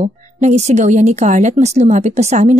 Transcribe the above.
Nang isigaw yan ni Carla at mas lumapit pa sa amin.